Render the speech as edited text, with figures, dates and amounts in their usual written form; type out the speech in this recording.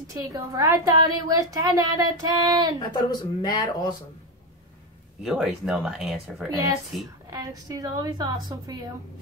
TakeOver. I thought it was 10 out of 10. I thought it was mad awesome. You always know my answer for NXT. NXT is always awesome for you.